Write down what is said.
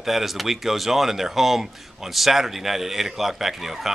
That as the week goes on, and they're home on Saturday night at 8 o'clock back in the O'Connor.